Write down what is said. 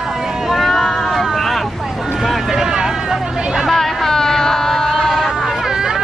บ๊ายบายค่ะ